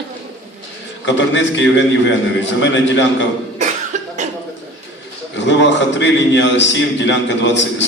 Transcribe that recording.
Каберницький Євген Євгенович, земельна ділянка Глеваха 3, лінія 7, ділянка 20.